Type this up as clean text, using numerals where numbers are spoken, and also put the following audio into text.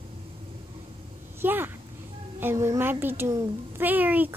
Yeah, and we might be doing very